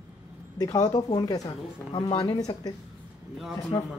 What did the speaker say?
दिखाओ तो फ़ोन कैसा, हम मान ही नहीं सकते। इसमें।